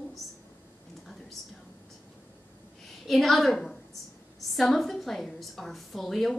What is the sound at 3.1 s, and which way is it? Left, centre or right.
A woman's voice, centre.